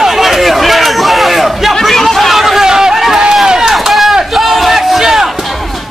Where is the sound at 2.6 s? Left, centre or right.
Centre.